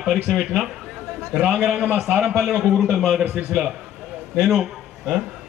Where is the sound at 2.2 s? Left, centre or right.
Centre.